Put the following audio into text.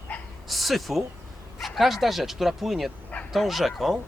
Z syfu każda rzecz, która płynie tą rzeką,